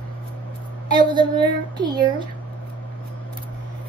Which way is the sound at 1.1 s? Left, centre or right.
Centre.